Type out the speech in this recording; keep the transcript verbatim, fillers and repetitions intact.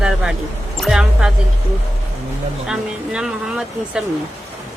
বাড়ি, গ্রাম ফাজিলপুর। স্বামীর নাম মোহাম্মদ মুসা মিয়া।